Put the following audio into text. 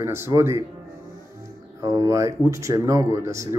Nas vodi, utiče mnogo da se